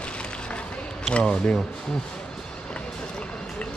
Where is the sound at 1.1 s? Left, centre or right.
Left.